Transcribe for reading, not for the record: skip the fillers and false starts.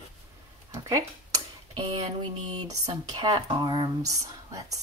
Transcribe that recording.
Okay, and we need some cat arms. Let's